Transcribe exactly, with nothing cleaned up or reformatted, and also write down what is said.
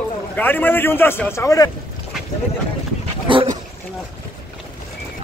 गाडीमध्ये घेऊन जा सावडे.